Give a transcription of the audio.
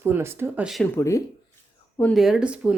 ಸ್ಪೂನಷ್ಟು ಅರಿಶಿಣ ಪುಡಿ, 1-2 ಸ್ಪೂನ್.